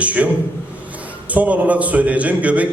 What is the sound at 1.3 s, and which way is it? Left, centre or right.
A man's voice, right.